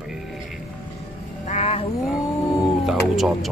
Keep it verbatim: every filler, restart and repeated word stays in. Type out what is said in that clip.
Tahu. Tahu, tahu cocok.